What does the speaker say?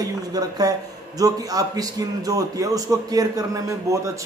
Use कर रखा है, जो कि आपकी स्किन जो होती है उसको केयर करने में बहुत अच्छी।